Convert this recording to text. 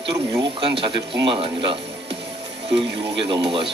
도록 유혹한 자들뿐만 아니라 그 유혹에 넘어가서.